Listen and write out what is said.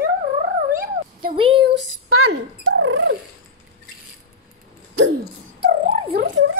The wheel spun.